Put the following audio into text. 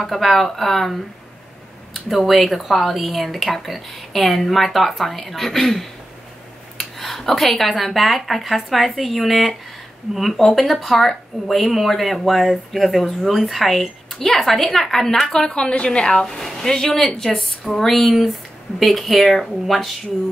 Talk about the wig, the quality, and the CapCut, and my thoughts on it and all. Okay guys, I'm back. I customized the unit, opened the part way more than it was because it was really tight. Yeah, so I'm not going to comb this unit out. This unit just screams big hair once you